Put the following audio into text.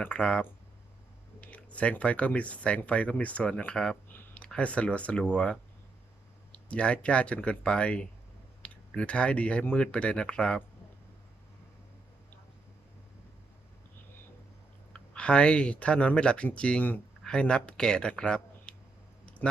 นะครับ แสงไฟก็มีส่วนนะครับ ให้สลัวสลัว อย่าให้จ้าจนเกินไป หรือถ้าให้ดีให้มืดไปเลยนะครับ ให้ถ้านอนไม่หลับจริงๆ ให้นับแกะนะครับ